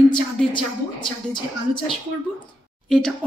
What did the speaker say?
চাঁদে যাব, চাঁদে যে আলু চাষ করব, এটা।